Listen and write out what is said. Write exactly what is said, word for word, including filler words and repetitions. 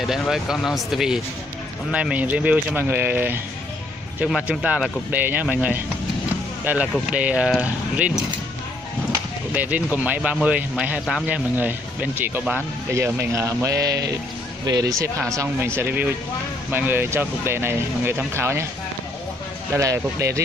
Đến với con Nong ti vi. Hôm nay mình review cho mọi người. Trước mặt chúng ta là cục đề nhé mọi người. Đây là cục đề uh, rin. Cục đề rin của máy ba mươi, máy hai mươi tám nhé mọi người. Bên chị có bán. Bây giờ mình uh, mới về đi xếp hàng xong mình sẽ review mọi người cho cục đề này mọi người tham khảo nhé. Đây là cục đề rin.